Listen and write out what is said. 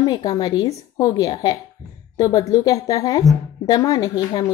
दमे का मरीज़ हो गया है। तो बदलू कहता है, दमा नहीं है।